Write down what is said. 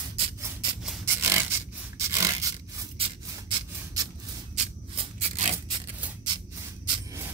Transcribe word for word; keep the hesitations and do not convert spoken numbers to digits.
(no speech)